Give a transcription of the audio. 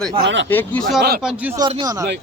21 वर आणि 25 वर नाही होणार.